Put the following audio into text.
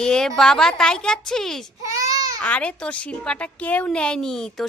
এ বাবা, তাই কাচ্ছিস? আরে তোর শিল্পাটা কেউ নেয়নি, তোর।